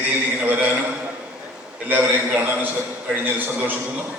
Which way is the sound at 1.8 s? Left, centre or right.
Right.